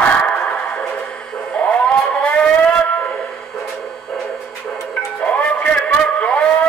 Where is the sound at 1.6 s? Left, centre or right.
Centre.